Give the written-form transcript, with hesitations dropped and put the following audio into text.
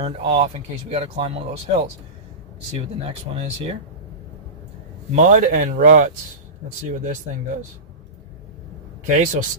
Turned off in case we got to climb one of those hills. Let's see what the next one is here. Mud and ruts. Let's see what this thing does. Okay, so